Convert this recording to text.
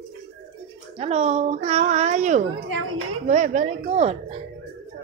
Hello, how are you? How are you? Very, very good.